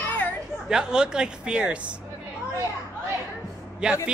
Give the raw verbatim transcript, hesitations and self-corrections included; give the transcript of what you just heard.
That look like fierce. Yeah,